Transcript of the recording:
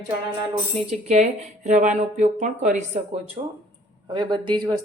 ચણાના લોટની જગ્યાએ રવાનો ઉપયોગ પણ કરી શકો છો. હવે બધી જ વસ્તુ.